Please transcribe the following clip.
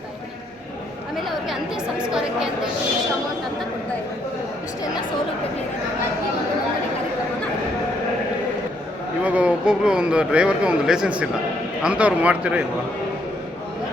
ಇದೆ. ಆಮೇಲೆ ಅವ್ರಿಗೆ ಅಂತ್ಯ ಸಂಸ್ಕಾರಕ್ಕೆ ಅಂತ ಹೇಳಿ ಇಷ್ಟು ಅಮೌಂಟ್ ಅಂತ ಕೊಡ್ತಾ ಇದ್ದಾರೆ. ಇಷ್ಟೆಲ್ಲ ಸೌಲಭ್ಯಗಳಿರೋದ್ರಿಂದ ಈ ಒಂದು ನೋಂದಣಿ ಕಾರ್ಯಕ್ರಮನ ಆಯ್ಕೆ. ಇವಾಗ ಒಬ್ಬೊಬ್ಬರು ಒಂದು ಡ್ರೈವರ್ಗೆ ಒಂದು ಲೈಸೆನ್ಸ್ ಇಲ್ಲ, ಅಂಥವ್ರು ಮಾಡ್ತೀರಾ ಇಲ್ವಾ?